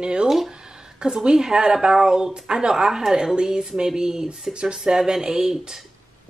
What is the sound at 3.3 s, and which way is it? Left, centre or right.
Speech, centre.